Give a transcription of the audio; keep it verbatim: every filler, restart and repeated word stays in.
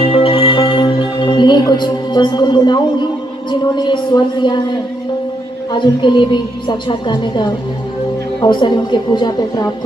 लिए कुछ बस गुनगुनाऊंगी। जिन्होंने ये स्वर दिया है आज उनके लिए भी साक्षात गाने का अवसर उनके पूजा पे प्राप्त।